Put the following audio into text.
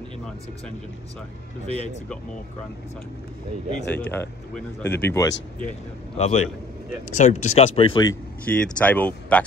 Inline six engine. So the V8s have got more grunt. So There you go. These are the winners. They're the big boys. Yeah. Lovely. Yeah. So discuss briefly here, the table, back.